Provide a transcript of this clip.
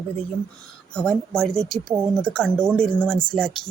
പ്പോഴത്തേക്കും അവൻ വഴിതെറ്റി പോകുന്നത് കണ്ടുകൊണ്ടിരുന്ന് മനസ്സിലാക്കി.